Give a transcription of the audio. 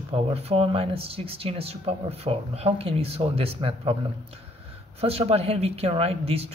Power 4 minus 16 s to power 4. Now how can we solve this math problem? First of all, here we can write these.